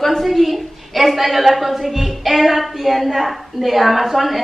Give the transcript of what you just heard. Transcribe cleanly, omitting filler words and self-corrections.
Esta yo la conseguí en la tienda de Amazon.